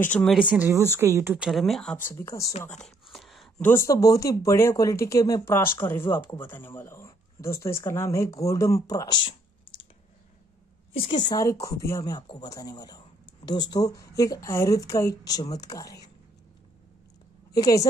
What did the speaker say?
Mister medicine reviews के YouTube channel में आप सभी का स्वागत है। दोस्तों, बहुत ही बढ़िया क्वालिटी के मैं प्राश का रिव्यू आपको बताने वाला हूँ। दोस्तों, इसका नाम है गोल्डन प्राश। इसके सारे खूबियां मैं आपको बताने वाला हूँ। दोस्तों, एक आयुर्वेद का एक चमत्कार है, एक ऐसा।